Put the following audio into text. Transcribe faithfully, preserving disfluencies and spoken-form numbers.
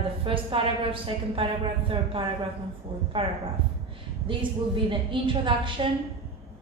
The first paragraph, second paragraph, third paragraph, and fourth paragraph. This will be the introduction.